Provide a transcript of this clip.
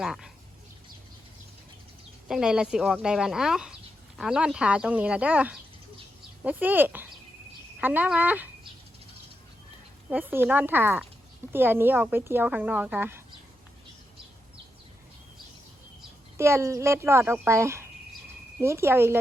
ล่ะ จังใดละสิออกได้บันเอ้าเอานอนถาตรงนี้ละเด้อ เมสซี่ หันหน้ามา เมสซี่นอนถาเตี่ยหนีออกไปเที่ยวข้างนอกค่ะ เตี่ยเล็ดลอดออกไป หนีเที่ยวอีกแล้ว